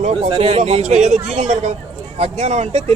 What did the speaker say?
పశువులో, మనిషిలో ఏదో జీవి ఉండాలి కదా. అజ్ఞానం అంటే.